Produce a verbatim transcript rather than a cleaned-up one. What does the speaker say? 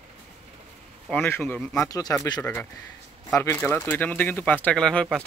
অনেক সুন্দর, মাত্র ছাব্বিশশো টাকা, পার্পেল কালার। তো এটার মধ্যে কিন্তু পাঁচটা কালার হয়, পাঁচটা।